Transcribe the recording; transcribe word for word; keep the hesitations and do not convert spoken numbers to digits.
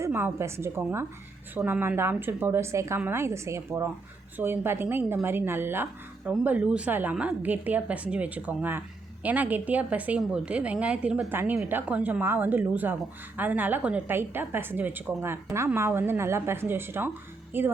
மாவு பிசைஞ்சுக்கோங்க. ஸோ நம்ம அந்த ஆம்ச்சூர் பவுடர் சேர்க்காம தான் இது செய்ய போகிறோம். ஸோ இது பார்த்திங்கன்னா இந்த மாதிரி நல்லா ரொம்ப லூஸாக இல்லாமல் கெட்டியாக பிசைஞ்சு வச்சுக்கோங்க. ஏன்னா கெட்டியாக பிசையும் போது வெங்காயம் திரும்ப தண்ணி விட்டால் கொஞ்சம் மாவு வந்து லூஸ் ஆகும். அதனால கொஞ்சம் டைட்டாக பிசைஞ்சு வச்சுக்கோங்க. ஆனால் மாவு வந்து நல்லா பிசைஞ்சு வச்சுட்டோம். இது.